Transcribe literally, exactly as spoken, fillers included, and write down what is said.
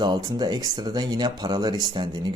Altında ekstradan yine paralar istendiğini.